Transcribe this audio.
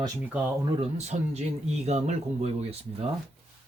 안녕하십니까. 오늘은 선진 2강을 공부해 보겠습니다.